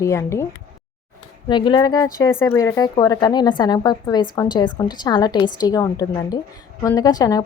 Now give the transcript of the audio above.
అండి. రెగ్యులర్గా చేసే బీరకాయ కూర కానీ ఇలా శనగపప్పు వేసుకొని చేసుకుంటే చాలా టేస్టీగా ఉంటుందండి. ముందుగా శనగ.